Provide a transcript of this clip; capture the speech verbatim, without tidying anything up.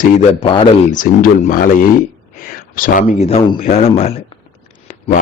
செய்த பாடல் செஞ்சொல் மாலையை சுவாமிக்கு தான் உண்மையான மாலை.